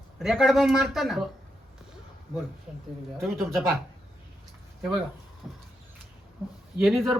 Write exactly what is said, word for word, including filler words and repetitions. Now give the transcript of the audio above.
Record bomb मारता ना. हो. बोल. शांती घ्या. तुम्ही तुमचं पा. हे बघा, यांनी जर.